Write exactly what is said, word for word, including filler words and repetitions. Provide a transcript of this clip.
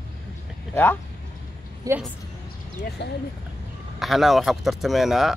Ya. Yes. Xanaan waxaa ku tartameynaa.